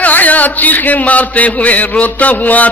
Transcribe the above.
आया, चीखें मारते हुए रोता हुआ।